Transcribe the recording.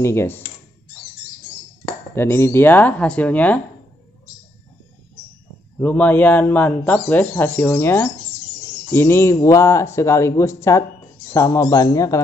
Ini guys. Dan ini dia hasilnya. Lumayan mantap guys hasilnya. Ini gua sekaligus cat sama bannya karena.